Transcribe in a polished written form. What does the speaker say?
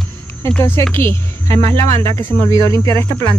Entonces aquí hay más lavanda que se me olvidó limpiar esta planta.